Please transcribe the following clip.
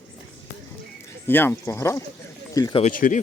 Янко грав кілька вечорів.